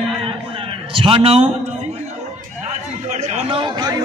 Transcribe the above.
6-9।